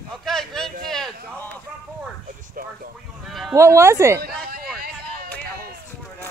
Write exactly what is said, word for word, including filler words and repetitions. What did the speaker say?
Okay, grandkids, all on the front porch. I just stomped on. What was it?